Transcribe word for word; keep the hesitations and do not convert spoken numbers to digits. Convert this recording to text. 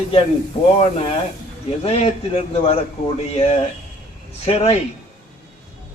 Oxygen போன இதயத்திலிருந்து வரக்கூடிய சிரை.